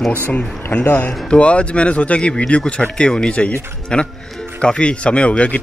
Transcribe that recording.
मौसम ठंडा है, तो आज मैंने सोचा कि वीडियो कुछ हटके होनी चाहिए, है ना। काफ़ी समय हो गया कि।